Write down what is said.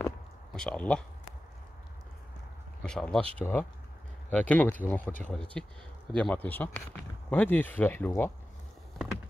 ما شاء الله ما شاء الله، شفتوها. كما قلت لكم اخوتي خواتاتي، هذه مطيشه وهذه فلفله حلوة.